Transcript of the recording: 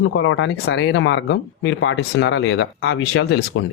కొలవడానికి సరైన మార్గం మీరు పాటిస్తున్నారా లేదా, ఆ విషయాలు తెలుసుకోండి.